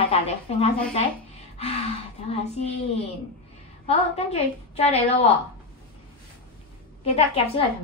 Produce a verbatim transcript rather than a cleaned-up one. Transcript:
大力，揈下手仔，啊，唞下先。好，跟住再嚟咯喎，記得夾小提琴。